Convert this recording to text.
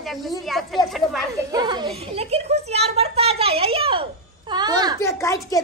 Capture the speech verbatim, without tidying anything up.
लेकिन खुशियार बड़ ताजा है यौ। तुरते काट के।